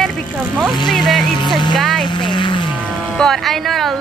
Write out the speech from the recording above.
Because mostly there it's a guy thing, but I know a